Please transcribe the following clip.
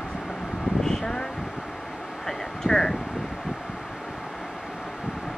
So, siya. Hala, tur.